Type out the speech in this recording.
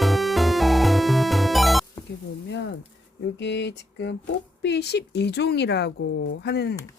이렇게 보면 이게 지금 뽀삐 12종이라고 하는.